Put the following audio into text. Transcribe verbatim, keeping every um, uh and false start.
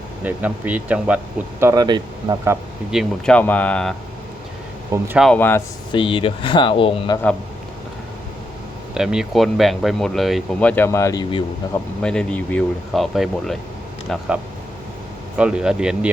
เหล็กน้ำพีจังหวัดอุตรดิตถ์นะครับ จริงๆผมเช่ามา ผมเช่ามาสี่หรือห้าองค์นะครับ แต่มีคนแบ่งไปหมดเลย ผมว่าจะมารีวิวนะครับ ไม่ได้รีวิวเลยเขาไปหมดเลยนะครับ ก็เหลือเหรียญเดียว